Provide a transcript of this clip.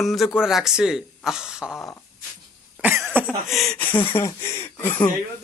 যে করে রাখছে, আহা।